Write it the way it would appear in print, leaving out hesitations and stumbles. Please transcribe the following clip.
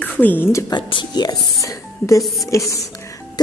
Cleaned, but yes, this is the